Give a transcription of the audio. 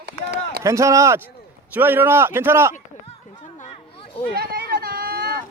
괜찮아. 지화 일어나. 괜찮아. 괜찮나? 오.